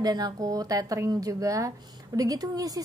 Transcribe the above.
Dan aku tethering juga. Udah gitu ngisi.